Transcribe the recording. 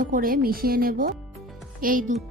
করে মিশিয়ে নেব। এই দুধ।